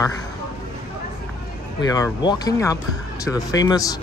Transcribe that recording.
We are walking up to the famous